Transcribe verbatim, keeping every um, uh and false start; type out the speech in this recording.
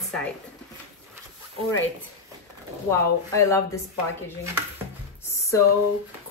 Side. All right. Wow, I love this packaging. So